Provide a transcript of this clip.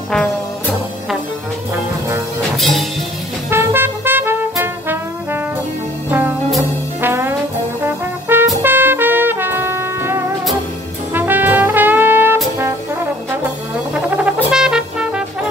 (no speech)